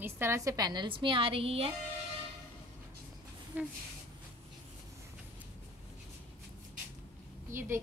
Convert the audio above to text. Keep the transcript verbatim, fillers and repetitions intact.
इस तरह से पैनल्स में आ रही है। ये देख।